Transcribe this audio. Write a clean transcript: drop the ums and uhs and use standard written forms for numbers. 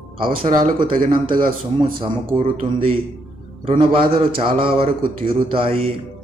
అవసరాలకు తగినంతగా సొమ్ము సమకూరుతుంది. రుణబాధలు చాలా వరకు తీరుతాయి.